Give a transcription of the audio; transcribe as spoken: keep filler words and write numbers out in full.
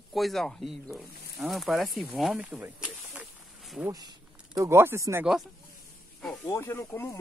Coisa horrível. Ah, parece vômito, velho. Oxe. Tu gosta desse negócio? Hoje eu não como.